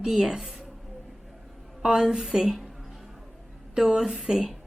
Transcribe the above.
Diez, once, doce.